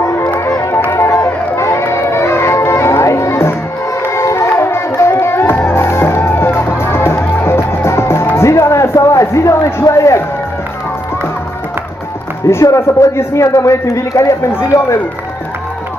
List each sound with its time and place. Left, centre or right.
1.5 s music: left
8.4 s a sound: left
12.5 s a man's voice: left
14.7 s speech: left